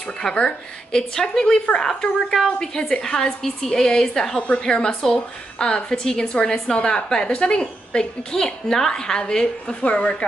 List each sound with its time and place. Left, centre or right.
0.0 s a woman's voice: centre
4.4 s a woman's voice: left
4.6 s a woman's voice: centre
9.8 s a woman's voice: left